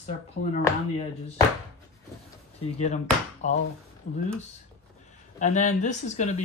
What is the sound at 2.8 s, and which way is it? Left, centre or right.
Speech, left.